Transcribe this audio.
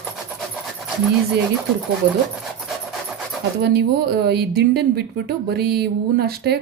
ಈಸಿಯಾಗಿ ತುರ್ಕೋಬೋದು. ಅಥವಾ ನೀವು ಈ ದಿಂಡನ್ನು ಬಿಟ್ಬಿಟ್ಟು ಬರೀ ಹೂವನ್ನಷ್ಟೇ.